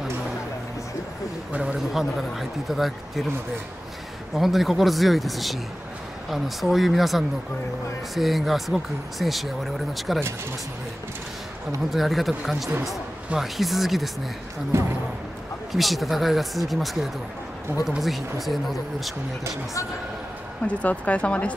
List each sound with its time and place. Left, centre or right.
1.5 s speech: centre
1.9 s speech: centre
4.4 s speech: centre
11.9 s speech: centre
14.7 s speech: right
15.7 s speech: centre
20.6 s speech: centre